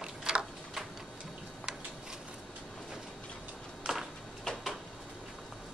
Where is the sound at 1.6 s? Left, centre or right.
Centre.